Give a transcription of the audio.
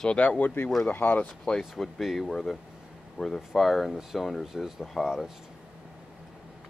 So that would be where the hottest place would be, where the fire in the cylinders is the hottest.